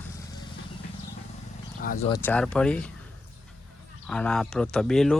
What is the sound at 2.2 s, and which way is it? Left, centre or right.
Speech, centre.